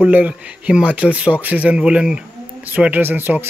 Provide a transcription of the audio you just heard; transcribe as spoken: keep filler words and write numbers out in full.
Popular Himachal socks and woolen sweaters and socks.